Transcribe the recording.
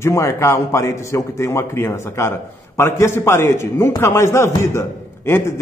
De marcar um parente seu que tem uma criança, cara, para que esse parente nunca mais na vida entre.